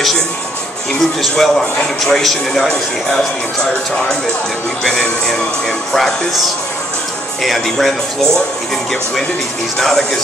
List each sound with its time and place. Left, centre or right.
1.3 s speech: centre
4.8 s speech: centre
9.8 s speech: centre